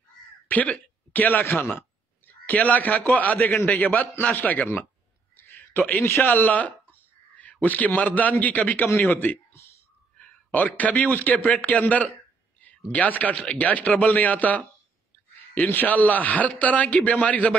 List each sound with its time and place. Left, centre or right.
0.5 s speech: left
1.4 s speech: left
1.7 s a sound: left
3.1 s a man's voice: left
5.3 s a sound: left
7.6 s a man's voice: left
10.5 s a man's voice: left